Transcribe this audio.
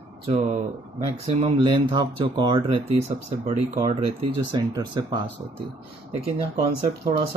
जो maximum length of जो cord रहती है, सबसे बड़ी कॉर्ड रहती है जो सेंटर से पास होती है। लेकिन यहाँ कॉन्सेप्ट थोड़ा सा।